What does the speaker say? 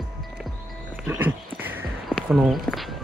この。